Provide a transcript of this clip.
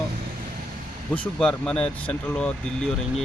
Busukbar mane central o Delhi o ringwi.